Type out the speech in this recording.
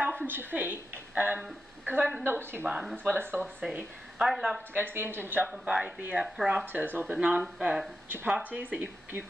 Myself and Shafique, because I'm the naughty one as well as saucy, I love to go to the Indian shop and buy the parathas or the naan chapatis that you